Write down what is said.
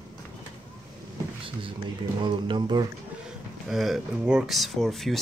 This is maybe model number. It works for a few